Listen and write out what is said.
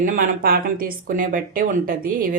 మనం పాకం తీసుకునే బట్టే ఉంటుంది. ఈ